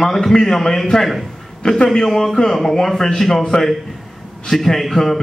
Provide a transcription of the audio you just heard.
Not a comedian, I'm an entertainer. Just tell me you don't want to come. My one friend, she gonna say she can't come.